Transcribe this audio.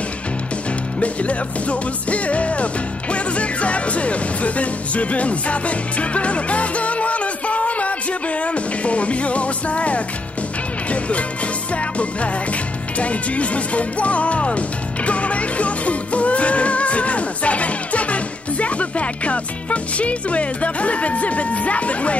Make your leftovers hip with a zip zap tip. Flip it, zipping, zap it, tipping. The best one is for my chipping. For a meal or a snack, get the Zappa Pack. Tangy Cheese Whiz for one. Gonna make your food fun. Flip it, zip it, zap it, dip it. Zap-A-Pack Cups from Cheez Whiz, the flip it, zip it, zap it way.